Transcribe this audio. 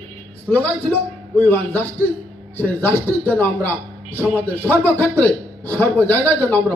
Slogan ছিল we want justice, সেই justice যেন আমরা সমাজের সর্বক্ষেত্রে সর্ব জায়গায় যেন আমরা।